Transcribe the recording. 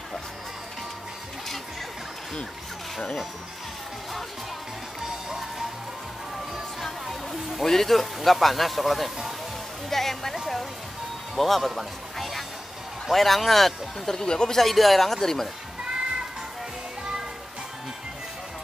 Nah, ini. Oh, jadi itu nggak panas coklatnya? Enggak, yang panas bawahnya. Bawah apa tuh panas? Air hangat. Oh, air hangat. Oh, pinter juga. Kok bisa ide air hangat dari mana?